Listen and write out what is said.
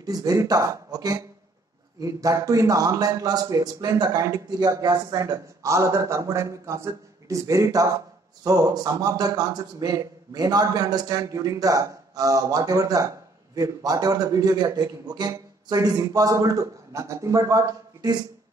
It is very tough. Okay, that too in the online class to explain the kinetic theory of gases and all other thermodynamic concepts, it is very tough. So some of the concepts may not be understood during the whatever the video we are taking. Okay, so it is impossible to, nothing but what it is.